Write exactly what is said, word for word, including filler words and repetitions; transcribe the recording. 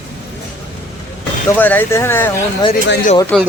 તો ભાઈ, રાતે છે ને હું મયુરીભાઈ જો હોટલ.